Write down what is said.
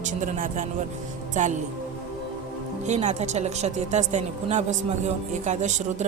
मच्छिंद्रनाथांवर चालली. हे नाथाच्या लक्षात येताच त्याने पुन्हा भस्म घेऊन एकादश रुद्र.